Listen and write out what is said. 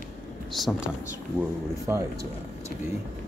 Sometimes we refer it to be.